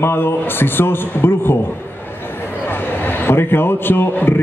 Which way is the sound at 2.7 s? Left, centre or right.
Left.